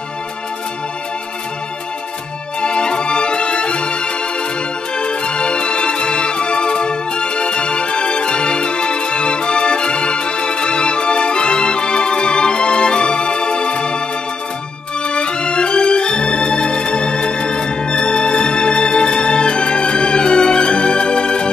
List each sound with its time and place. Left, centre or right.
2.6 s music: left
15.0 s music: left